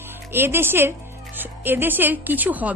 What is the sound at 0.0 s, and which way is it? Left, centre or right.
A woman's voice, right.